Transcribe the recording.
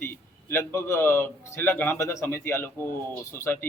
લગભગ છેલ્લા ઘણા બધા સમયથી આ લોકો સોસાયટી.